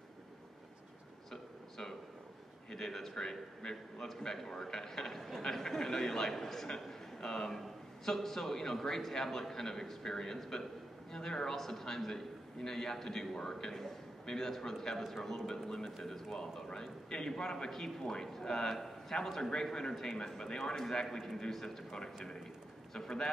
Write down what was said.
So hey, Dave, that's great. Maybe let's get back to work. I know you like this. So great tablet kind of experience, but there are also times that you have to do work, and maybe that's where the tablets are a little bit limited as well, though, right? Yeah, you brought up a key point. Tablets are great for entertainment, but they aren't exactly conducive to productivity. So for that,